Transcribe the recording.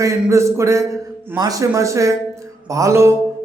Invest করে মাসে মাসে ভালো।